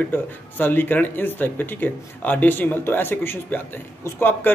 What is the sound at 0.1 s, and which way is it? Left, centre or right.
Speech, left.